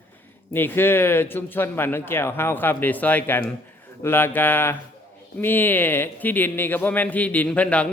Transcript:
นี่คือชุมชนบ้านหนองแก้วเฮาครับได้ซอยกัน แล้วก็ มีที่ดินนี่ก็บ่แม่นที่ดินเพิ่นดอก